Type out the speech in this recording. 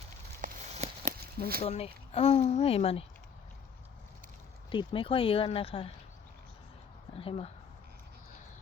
เบื้องต้นนี่เอ้ยมานี่ ติดไม่ค่อยเยอะนะคะ เห็นไหม